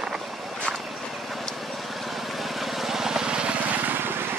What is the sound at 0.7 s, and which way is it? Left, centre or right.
Vehicle, centre.